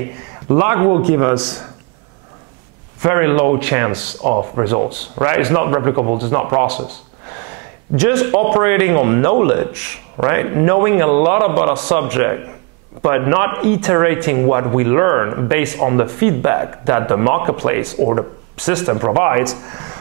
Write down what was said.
Luck will give us very low chance of results, right? It's not replicable, it's not process. Just operating on knowledge, right? Knowing a lot about a subject, but not iterating what we learn based on the feedback that the marketplace or the system provides,